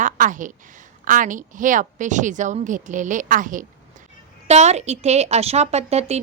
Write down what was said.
आहे आणि हे अप्पे शिजवून घेतलेले आहे. तर इथे अशा पद्धतीने.